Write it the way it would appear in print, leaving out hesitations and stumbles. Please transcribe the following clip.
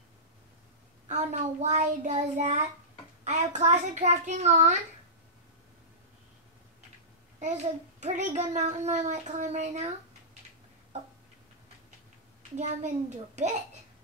I don't know why it does that. I have classic crafting on. There's a pretty good mountain I might climb right now. Oh, jump into a pit.